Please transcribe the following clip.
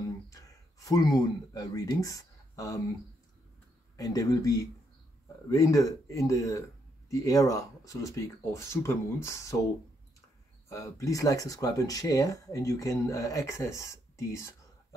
full moon readings, and they will be we're in the era, so to speak, of supermoons. So please like, subscribe and share, and you can access these